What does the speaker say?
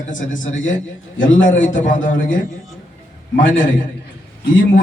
ಸದಸ್ಯರಿಗೆ, ಎಲ್ಲ ರೈತ ಬಾಂಧವರಿಗೆ, ಮಾನ್ಯರಿಗೆ ಈ.